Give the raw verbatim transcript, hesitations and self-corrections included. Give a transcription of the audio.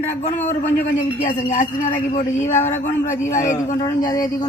ரக்கணும் ஒரு கொஞ்சம் கொஞ்சம் வித்தியாசம். ஜாஸ்தி இறக்கி போட்டு ஜீவா வரக்கணும், அப்புறம் ஜீவா ஏற்றி கொண்டு வரணும், அதை ஏற்றி கொண்டு.